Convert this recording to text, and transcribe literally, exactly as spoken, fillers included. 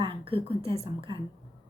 างคือกุญแจสำคัญ